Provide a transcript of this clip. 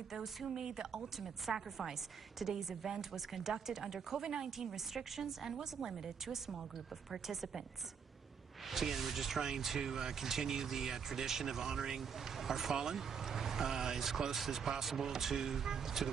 Those who made the ultimate sacrifice. Today's event was conducted under COVID-19 restrictions and was limited to a small group of participants. So again, we're just trying to continue the tradition of honoring our fallen as close as possible to the